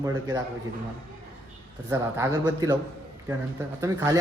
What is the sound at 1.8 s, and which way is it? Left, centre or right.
Speech, centre.